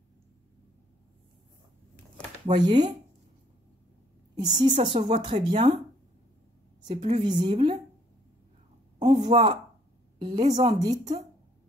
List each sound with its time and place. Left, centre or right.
2.4 s speech: centre
4.4 s speech: centre
6.9 s speech: right
7.2 s speech: centre
9.1 s a woman's voice: right